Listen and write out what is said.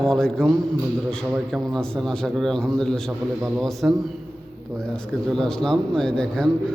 আলাইকুম বন্ধুরা, সবাই কেমন আছেন? আশা করি আলহামদুলিল্লাহ সকলে ভালো আছেন। তো আজকে চলে আসলাম, এই দেখেন।